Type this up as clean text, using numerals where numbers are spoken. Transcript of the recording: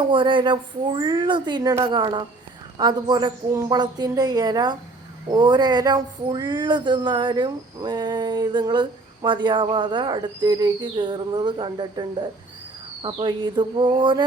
ഒരില full തിന്നണ കാണാം. അതുപോലെ കുമ്പളത്തിന്റെ ഇല ഒരില ഫുള്ള് തിന്നാലും ഇതുങ്ങൾ മതിയാവാതെ അടുത്തയിലേക്ക് കയറുന്നത് കണ്ടിട്ടുണ്ട്. അപ്പോൾ ഇതുപോലെ.